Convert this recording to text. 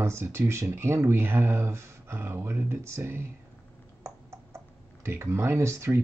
Constitution, and we have, what did it say? Take -3